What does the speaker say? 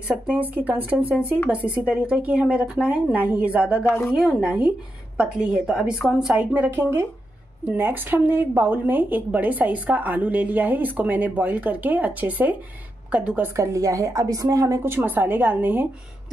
सकते हैं इसकी कंसिस्टेंसी बस इसी तरीके की हमें रखना है, ना ही ये ज़्यादा गाढ़ी है और ना ही पतली है। तो अब इसको हम साइड में रखेंगे। नेक्स्ट हमने एक बाउल में एक बड़े साइज़ का आलू ले लिया है। इसको मैंने बॉईल करके अच्छे से कद्दूकस कर लिया है। अब इसमें हमें कुछ मसाले डालने हैं। तो